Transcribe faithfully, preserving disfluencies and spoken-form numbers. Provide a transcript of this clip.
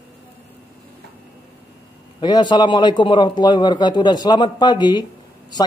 Oke, assalamualaikum warahmatullahi wabarakatuh dan selamat pagi.